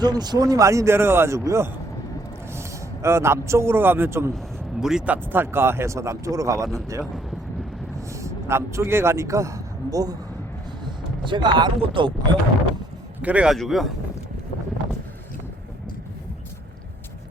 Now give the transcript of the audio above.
좀 수온이 많이 내려가가지고요. 남쪽으로 가면 좀 물이 따뜻할까 해서 남쪽으로 가봤는데요. 남쪽에 가니까 뭐 제가 아는 것도 없고요. 그래가지고요.